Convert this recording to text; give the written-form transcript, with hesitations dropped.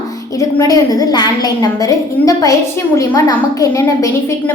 இதுக்கு முன்னாடி வந்தது லேண்ட்லைன் நம்பரு. இந்த பயிற்சி மூலிமா நமக்கு என்னென்ன பெனிஃபிட்னு.